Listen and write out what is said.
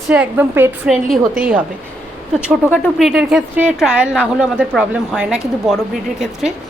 একদম পেট ফ্রেন্ডলি হতেই হবে। তো ছোটোখাটো ব্রিডের ক্ষেত্রে ট্রায়াল না হলেও আমাদের প্রবলেম হয় না, কিন্তু বড় ব্রিডের ক্ষেত্রে।